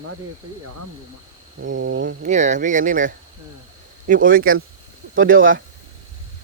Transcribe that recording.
มาที่ไปแอ่วห้ามหลุมอ่ะ นี่นะ เวียงแก่นนี่นะ นี่โอเวียงแก่น ตัวเดียวกะ